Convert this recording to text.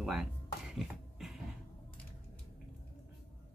Các bạn.